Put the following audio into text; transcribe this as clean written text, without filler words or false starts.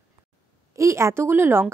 এই এতগুলো লঙ্কা।